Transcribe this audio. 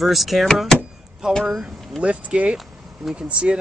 Reverse camera, power lift gate, and you can see it.